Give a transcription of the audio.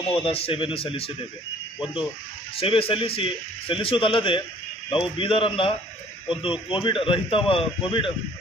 ಉತ್ತಮವಾದ ಸೇವೆಯನ್ನು ಸಲ್ಲಿಸಿದ್ದೇವೆ. ಒಂದು ಸೇವೆ ಸಲ್ಲಿಸುವುದಲ್ಲದೆ ನಾವು ಬೀದರನ್ನು ಒಂದು ಕೋವಿಡ್ ರಹಿತ, ಕೋವಿಡ್.